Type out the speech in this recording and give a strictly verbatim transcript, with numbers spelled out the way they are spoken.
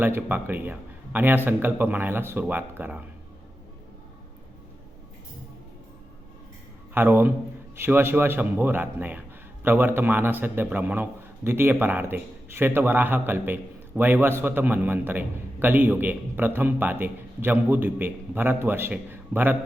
फुलाची पाकळी घ्या आणि हा संकल्प म्हणायला सुरुवात करा. हरोम शिव शिव शंभो राज्ञया प्रवर्तमानसद्य ब्रह्मणो द्वितीय परार्धे श्वेतवराह कल्पे वैवस्वत मन्वंतरे कलियुगे प्रथम पादे जम्बूद्वीपे भरतवर्षे भरत.